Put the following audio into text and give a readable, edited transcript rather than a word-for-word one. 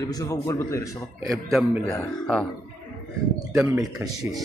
اللي بيشوفه بقول بطير الشباب. بدم بدم الكشيش.